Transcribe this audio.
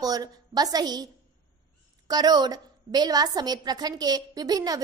बसही, करोड़, बेलवा समेत प्रखंड के विभिन्न।